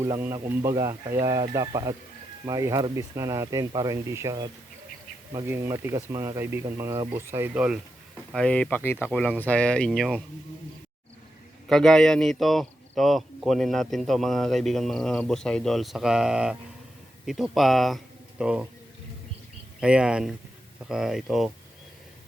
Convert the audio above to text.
Gulang na kumbaga, kaya dapat mai-harvest na natin para hindi siya maging matigas, mga kaibigan, mga boss idol. Ay pakita ko lang sa inyo. Kagaya nito, to, kunin natin to, mga kaibigan, mga boss idol. Saka ito pa, ito. Ayan, saka ito.